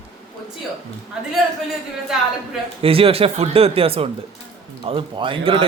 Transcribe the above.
കൊച്ചിയോ? അതിലെളുപ്പല്ലേ ആലപ്പുഴ. ചേച്ചി, പക്ഷെ ഫുഡ് വ്യത്യാസമുണ്ട്. അത് ഭയങ്കര.